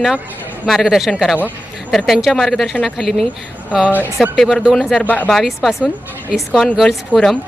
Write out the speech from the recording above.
मार्गदर्शन करावं. तर त्यांच्या मार्गदर्शनाखाली मी सप्टेंबर 2022पासून ISKCON girls forum.